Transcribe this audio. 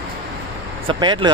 Space เหลือ